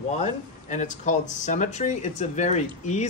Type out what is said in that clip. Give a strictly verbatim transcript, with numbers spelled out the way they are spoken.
One, and it's called Symmetry. It's a very easy.